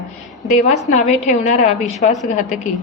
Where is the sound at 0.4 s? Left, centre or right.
Left.